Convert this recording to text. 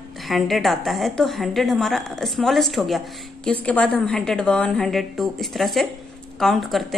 100 आता है तो 100 हमारा स्मॉलेस्ट हो गया कि उसके बाद हम 101, 102 इस तरह से काउंट करते।